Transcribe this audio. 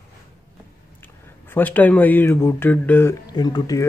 First time I rebooted into